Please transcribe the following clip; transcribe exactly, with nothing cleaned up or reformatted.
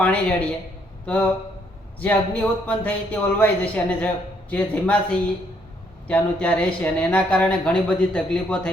પાણી રેડીએ તો જે અગ્નિ ઉત્પન્ન થઈ તે ઓલવાઈ જશે અને જે જે ધીમા છે એ ત્યાંનું ત્યાં રહેશે અને એના કારણે ઘણી બધી તકલીફો થઈ.